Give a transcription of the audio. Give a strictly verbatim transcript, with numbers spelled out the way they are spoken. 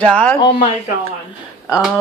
Dog. Oh my god. Um.